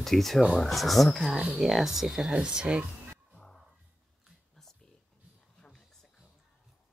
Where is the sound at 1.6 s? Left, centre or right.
Centre.